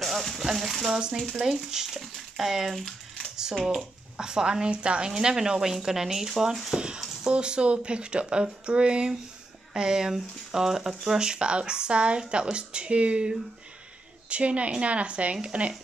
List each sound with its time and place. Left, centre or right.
0.0 s a sound: centre
0.5 s speech: centre
4.2 s speech: centre
7.3 s a woman's voice: right